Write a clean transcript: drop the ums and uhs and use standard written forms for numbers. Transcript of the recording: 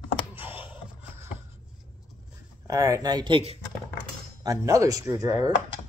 Alright, now you take another screwdriver.